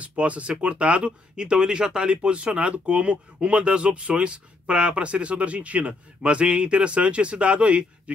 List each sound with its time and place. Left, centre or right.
0.0 s speech: right